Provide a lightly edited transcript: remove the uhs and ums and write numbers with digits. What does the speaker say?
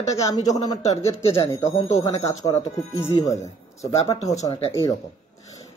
আমি যখন আমার টার্গেটকে জানি, তখন তো ওখানে কাজ করা তো খুব ইজি হয়ে যায়। সো ব্যাপারটা হচ্ছে অনেকটা এইরকম।